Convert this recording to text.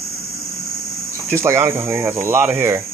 Just like Arnica honey, has a lot of hair.